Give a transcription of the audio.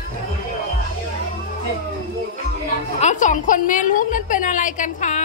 เอาสองคนแม่ลูกนั่นเป็นอะไรกันคะ?